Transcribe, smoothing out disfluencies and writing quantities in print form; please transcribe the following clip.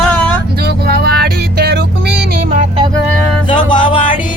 जोगवावाडी ते रुक्मिणी माता ग. जोगवावाडी.